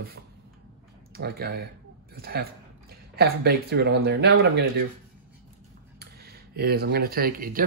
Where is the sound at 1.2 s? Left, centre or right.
Right.